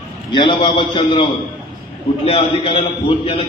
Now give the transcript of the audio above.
गेला बाबा चंद्रावर. कुठल्या अधिकाऱ्याला फोन केला.